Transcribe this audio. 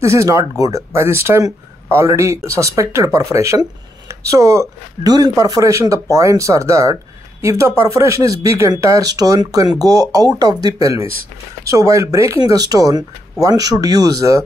This is not good. By this time already suspected perforation. So during perforation, the points are that if the perforation is big, entire stone can go out of the pelvis. So while breaking the stone, one should use